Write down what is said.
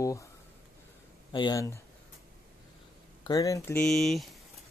Ayan. Currently,